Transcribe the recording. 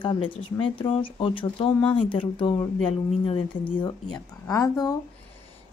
Cable 3 metros, 8 tomas, interruptor de aluminio de encendido y apagado.